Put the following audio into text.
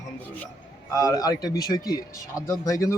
আলহামদুলিল্লাহ। আর আরেকটা বিষয় কি, সাজ্জাদ ভাই কিন্তু।